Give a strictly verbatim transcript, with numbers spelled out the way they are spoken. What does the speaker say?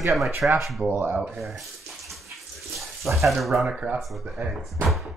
Get my trash bowl out here. So I had to run across with the eggs.